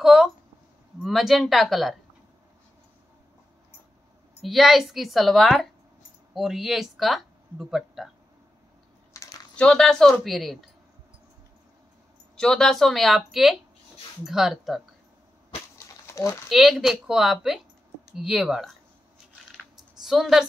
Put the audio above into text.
देखो magenta colour, या इसकी सलवार और ये इसका दुपट्टा। 1400 रुपये रेट, 1400 में आपके घर तक। और एक देखो आप ये वाला सुंदर।